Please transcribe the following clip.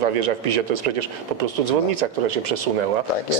Wieża w Pizie to jest przecież po prostu dzwonnica, która się przesunęła. Tak.